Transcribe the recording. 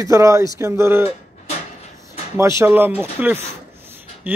इसी तरह इसके अंदर माशाल्लाह मुख्तलिफ।